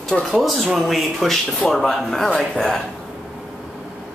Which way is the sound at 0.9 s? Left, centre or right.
Centre.